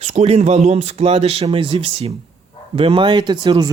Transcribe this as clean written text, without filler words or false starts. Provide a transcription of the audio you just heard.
З колінвалом, з вкладишами, зі всім. Ви маєте це розуміти.